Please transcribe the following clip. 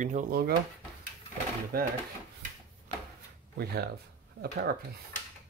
Freenote logo, but in the back we have a power pin.